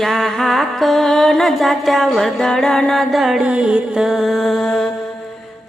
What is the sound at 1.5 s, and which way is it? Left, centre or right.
Music, centre.